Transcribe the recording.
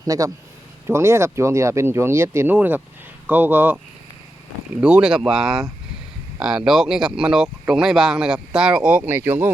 นะครับช่วงนี้ครับช่วงที่เป็นช่วงเย็ดตีนู้นะครับก็ ดูนะครับว่า ดอกนี่ครับมันออกตรงไหนบ้างนะครับถ้าเราออกในช่วงของ